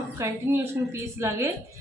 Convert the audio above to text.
Continuation piece లాగే.